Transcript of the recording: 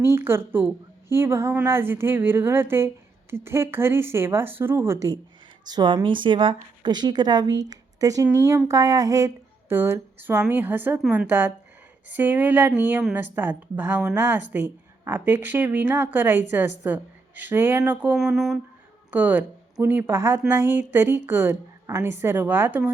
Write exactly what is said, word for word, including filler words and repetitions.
मी करतो ही भावना जिथे विरघळते, तिथे खरी सेवा सुरू होते. स्वामी सेवा कशी करावी, त्याचे नियम काय आहेत? तर स्वामी हसत म्हणतात, सेवेला नियम नसतात, भावना असते. अपेक्षेविना करायचं असतं. श्रेय नको म्हणून कर, कुणी पाहत नाही तरी कर. आणि सर्वात.